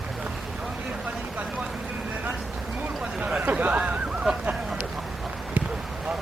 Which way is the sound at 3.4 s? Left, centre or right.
Right.